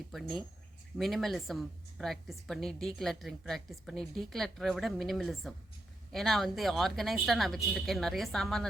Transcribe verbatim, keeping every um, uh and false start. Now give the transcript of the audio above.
பண்ணி, minimalism practice பண்ணி, decluttering practice பண்ணி, டீக்ளட்டரை விட மினிமலிசம். ஏன்னா வந்து ஆர்கனைஸ்டாக நான் வச்சுருக்கேன் நிறைய சாமான்.